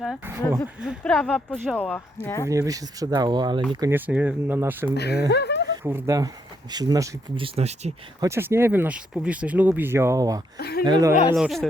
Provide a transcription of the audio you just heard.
Że wyprawa po zioła, nie? To pewnie by się sprzedało, ale niekoniecznie na naszym, kurde, wśród naszej publiczności. Chociaż nie wiem, nasza publiczność lubi zioła. Elo, elo, właśnie.